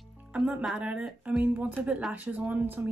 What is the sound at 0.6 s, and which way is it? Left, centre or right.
Speech, centre.